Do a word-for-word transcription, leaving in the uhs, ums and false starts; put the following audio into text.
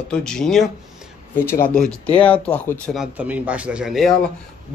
Todinha. Ventilador de teto, ar-condicionado também embaixo da janela.